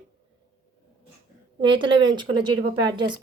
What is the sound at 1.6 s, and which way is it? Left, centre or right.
Speech, centre.